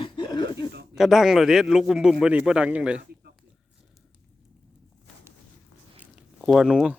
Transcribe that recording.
ก็ดังเลยเด้ลุกบึ้มๆบ่นี่บ่ดังจังได ขัวหนู